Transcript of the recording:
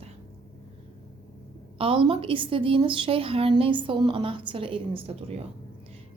Almak istediğiniz şey her neyse onun anahtarı elinizde duruyor.